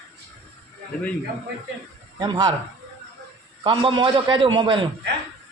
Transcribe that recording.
એમ હારું. કામ બામ હોય તો કહેજો મોબાઈલનું.